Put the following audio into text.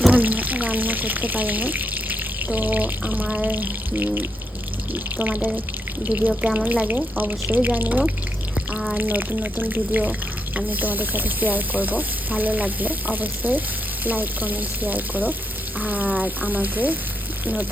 রান্না করতে পারি না। তো আমার তোমাদের ভিডিও কেমন লাগে অবশ্যই জানিও। আর নতুন নতুন ভিডিও আমি তোমাদের সাথে শেয়ার করব। ভালো লাগলে অবশ্যই like, comment, share করো। আর আমাকে নতুন।